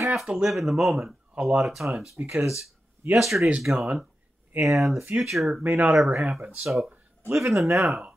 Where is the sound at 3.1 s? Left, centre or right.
Centre.